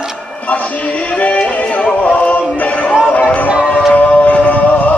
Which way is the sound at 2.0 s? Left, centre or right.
Left.